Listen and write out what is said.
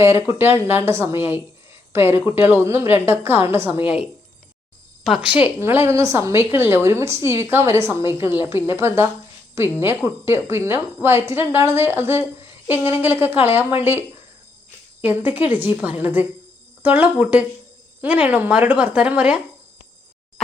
പേരക്കുട്ടികൾ ഉണ്ടാകേണ്ട സമയമായി. പേരക്കുട്ടികൾ ഒന്നും രണ്ടൊക്കെ ആകേണ്ട സമയമായി. പക്ഷേ നിങ്ങളതിനൊന്നും സമ്മതിക്കണില്ല, ഒരുമിച്ച് ജീവിക്കാൻ വരെ സമ്മതിക്കണില്ല. പിന്നെ ഇപ്പം എന്താ, പിന്നെ കുട്ടി പിന്നെ വയറ്റിലുണ്ടാണത് അത് എങ്ങനെയെങ്കിലുമൊക്കെ കളയാൻ വേണ്ടി. എന്തൊക്കെയാണ് ജി പറയണത്? തൊള്ള പൂട്ട്. ഇങ്ങനെയാണോ ഉമ്മാരോട് വർത്താനം പറയാ?